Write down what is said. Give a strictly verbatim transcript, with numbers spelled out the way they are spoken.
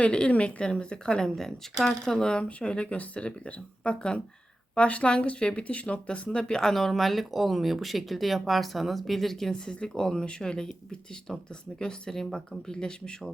Şöyle ilmeklerimizi kalemden çıkartalım. Şöyle gösterebilirim. Bakın, başlangıç ve bitiş noktasında bir anormallik olmuyor. Bu şekilde yaparsanız belirginsizlik olmuyor. Şöyle bitiş noktasını göstereyim. Bakın, birleşmiş oldu.